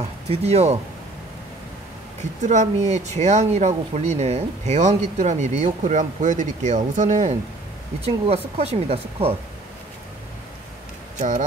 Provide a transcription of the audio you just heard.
드디어 귀뚜라미의 재앙이라고 불리는 대왕 귀뚜라미 리오크를 한번 보여드릴게요. 우선은 이 친구가 수컷입니다. 수컷. 자,